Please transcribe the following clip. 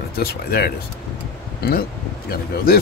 This way. There it is. Nope. Gotta go this.